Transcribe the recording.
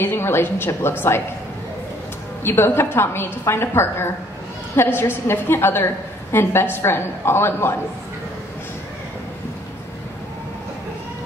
Relationship looks like. You both have taught me to find a partner that is your significant other and best friend all in one.